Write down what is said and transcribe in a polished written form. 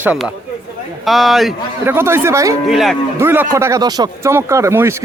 ইনশাল্লাহ। ভাই, এটা কত হয়েছে ভাই? 2 লাখ। 2 লক্ষ টাকা। দর্শক, চমৎকার মহিষ।